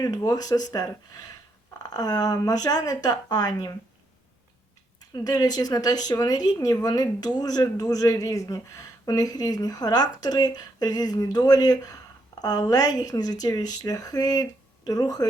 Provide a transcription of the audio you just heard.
Двох сестер Мажени та Ані. Дивлячись на те, що вони рідні, вони дуже-дуже різні. У них різні характери, різні долі, але їхні життєві шляхи рухаються.